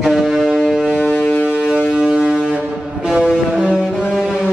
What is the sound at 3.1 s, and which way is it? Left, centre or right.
Music, centre.